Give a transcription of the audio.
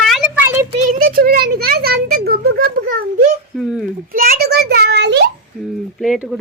పాలు పడిపోయింది చూడండి గాయ్స్, అంత గబ్బు గబ్బుగా ఉంది. ప్లేట్ కూడా తేవాలి. ప్లేట్ కూడా.